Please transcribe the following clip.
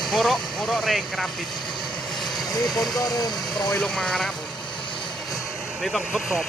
หัวเราะหัวเราะแรงกราบติด นี่ฝนก็เริ่มโปรยลงมานะครับผม นี่ต้องทดสอบ